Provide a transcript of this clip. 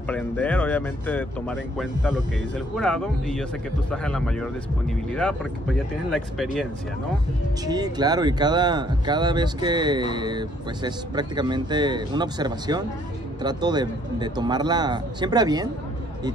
Aprender, obviamente, de tomar en cuenta lo que dice el jurado, y yo sé que tú estás en la mayor disponibilidad porque pues ya tienes la experiencia, ¿no? Sí, claro, y cada vez que pues es prácticamente una observación, trato de tomarla siempre a bien. Y